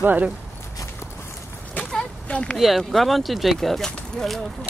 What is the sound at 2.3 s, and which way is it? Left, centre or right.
Speech, left.